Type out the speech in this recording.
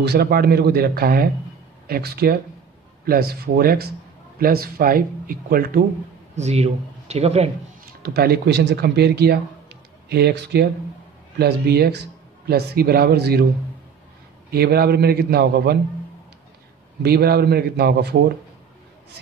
दूसरा पार्ट मेरे को दे रखा है x square plus 4x plus 5 equal to 0। ठीक है फ्रेंड, तो पहले इक्वेशन से कंपेयर किया, a x square plus b x plus c बराबर 0, ए बराबर मेरे कितना होगा 1, बी बराबर मेरे कितना होगा 4,